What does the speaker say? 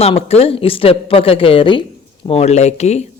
നമുക്ക് ഈ സ്റ്റെപ്പൊക്കെ കയറി മുകളിലേക്ക്.